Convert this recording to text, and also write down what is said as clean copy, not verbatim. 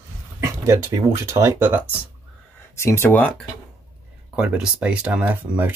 Get it to be watertight, but that seems to work. Quite a bit of space down there for motor.